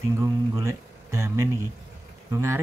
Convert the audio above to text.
Dinggo golek damen iki. Nggo ngarit.